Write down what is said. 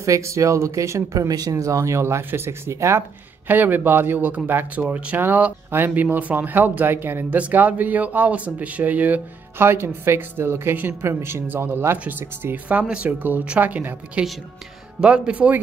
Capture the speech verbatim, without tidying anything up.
Fix your location permissions on your Life three sixty app. Hey everybody, welcome back to our channel. I am Bimal from HelpDeck, and in this guide video, I will simply show you how you can fix the location permissions on the Life three sixty Family Circle tracking application. But before we